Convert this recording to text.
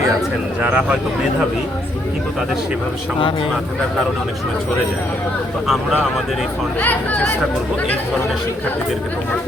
আছেন যারা হয়তো মেধাবী, কিন্তু তাদের সেভাবে সামর্থ্য না থাকার কারণে অনেক সময় ঝরে যায়। তো আমরা আমাদের এই ফাউন্ডেশন চেষ্টা করব এই ধরনের শিক্ষার্থীদেরকে প্রমোট।